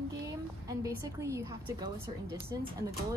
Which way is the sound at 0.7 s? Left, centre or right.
Centre.